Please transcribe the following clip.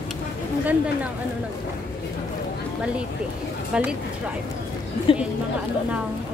Ang ganda ng ano na to. Balite. Balite Drive. Ayan, mga ano ng